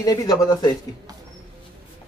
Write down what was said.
भी ज़बरदस्त है इसकी।